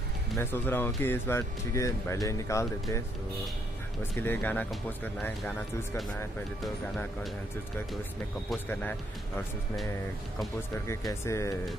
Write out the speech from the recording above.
मैं सोच रहा हूँ कि इस बार ठीक है पहले निकाल देते हैं। तो उसके लिए गाना कंपोज करना है, गाना चूज़ करना है। पहले तो गाना चूज़ करके उसमें कंपोज करना है और उसमें कंपोज करके कैसे।